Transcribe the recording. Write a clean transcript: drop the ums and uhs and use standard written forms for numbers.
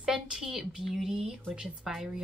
Fenty Beauty, which is by